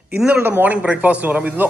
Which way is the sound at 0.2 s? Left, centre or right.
Centre.